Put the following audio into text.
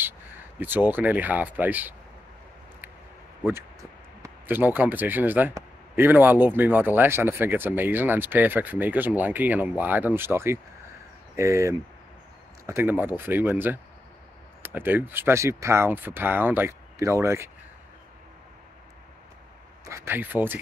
You're talking nearly half price. There's no competition, is there? Even though I love my Model S and I think it's amazing and it's perfect for me because I'm lanky and I'm wide and I'm stocky, I think the Model 3 wins it. I do, especially pound for pound. Like, you know, like, I pay 40.